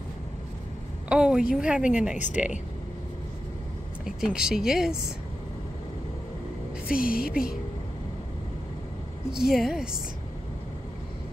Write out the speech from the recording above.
Oh, are you having a nice day? I think she is. Phoebe. Yes.